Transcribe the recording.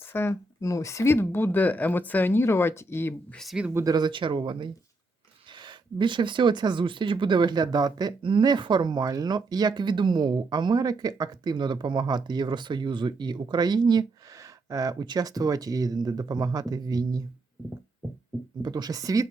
Все. Ну, світ буде емоціонувати і світ буде розочарований. Більше всього, ця зустріч буде виглядати неформально, як відмову Америки активно допомагати Євросоюзу і Україні участвувати і допомагати в війні. Тому що світ.